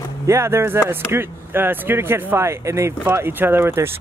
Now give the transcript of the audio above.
Yeah, there was a scooter kid fight, and they fought each other with their.